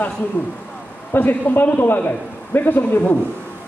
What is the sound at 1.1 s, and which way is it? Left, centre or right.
A man's voice, left.